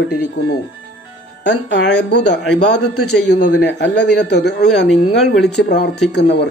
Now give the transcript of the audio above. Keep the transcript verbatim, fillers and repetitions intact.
ിരിക്കുന്നു. അൻ അഅബുദ, ഇബാദത്ത് ചെയ്യുന്നതിന്, അല്ലദീന തദ്ഊന, നിങ്ങൾ വിളിച്ച് പ്രാർത്ഥിക്കുന്നവർ.